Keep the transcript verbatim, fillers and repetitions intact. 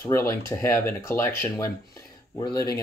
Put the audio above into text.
Thrilling to have in a collection when we're living